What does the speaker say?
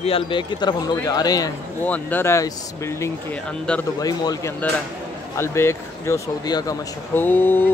अभी अलबेक की तरफ हम लोग जा रहे हैं, वो अंदर है, इस बिल्डिंग के अंदर, दुबई मॉल के अंदर है अलबेक, जो सऊदीया का मशहूर।